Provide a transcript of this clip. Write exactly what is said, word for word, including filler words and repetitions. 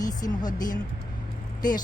вісім годин. Теж.